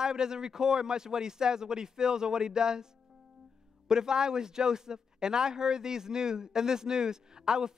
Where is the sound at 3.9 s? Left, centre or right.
Right.